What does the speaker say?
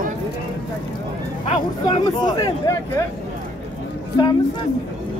Ha, xursandmisiz endi aka? Xursandmisiz?